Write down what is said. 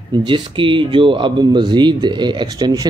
जिसकी जो अब मज़ीद एक्सटेंशन।